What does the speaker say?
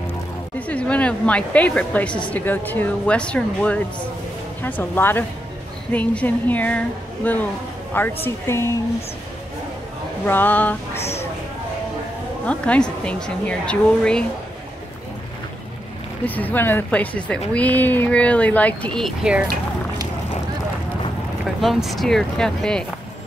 This is one of my favorite places to go to, Western Woods. It has a lot of things in here, little artsy things, rocks, all kinds of things in here, jewelry. This is one of the places that we really like to eat here. Lone Steer Cafe.